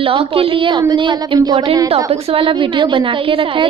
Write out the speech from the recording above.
Law के लिए हमने इम्पोर्टेंट टॉपिक्स वाला वीडियो बना के रखा है।